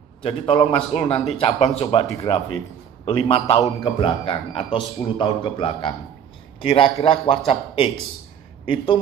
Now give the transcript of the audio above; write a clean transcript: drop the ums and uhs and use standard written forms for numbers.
Jadi tolong Mas Ul nanti cabang coba di grafik 5 tahun ke belakang atau 10 tahun ke belakang. Kira-kira Kwarcab X itu